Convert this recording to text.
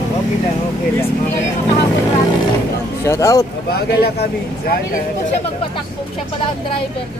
Okay lang, okay lang. Mamaya. Shout out. Mabagal lang kami. Bilis po siya magpatakbo. Siya pala ang driver.